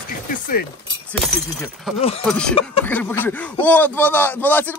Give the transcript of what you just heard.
Пісень. Сі. Подожди, покажи, покажи. О, 12, 12.